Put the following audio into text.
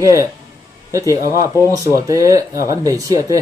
Nge heti anga pawngsual te kan hmeichhia te.